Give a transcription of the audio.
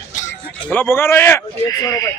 चला, पुकार ये.